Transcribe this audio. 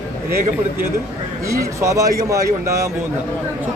രേഖപ്പെടുത്തിയത് ഈ സ്വാഭാവികമായി ഉണ്ടാകാൻ പോകുന്ന.